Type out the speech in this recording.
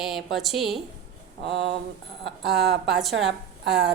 પછી આ પાછળ આ.